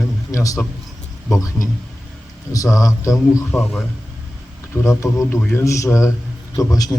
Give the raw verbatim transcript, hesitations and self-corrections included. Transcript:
Miasta Bochni za tę uchwałę, która powoduje, że to właśnie